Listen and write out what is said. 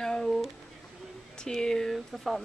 To perform.